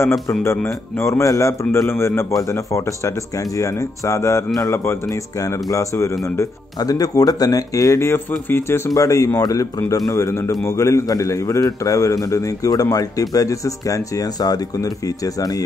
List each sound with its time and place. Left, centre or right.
0.3 s a man's voice: left
1.2 s a man's voice: left
2.3 s speech: left
4.6 s a man's voice: left
5.7 s speech: left
6.9 s speech: left
8.5 s a man's voice: left
8.9 s speech: left
9.8 s speech: left
10.1 s a man's voice: left